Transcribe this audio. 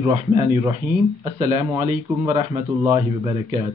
Rahmanir Rahim. Assalamu alaikum wa rahmatullahi wa barakatuh.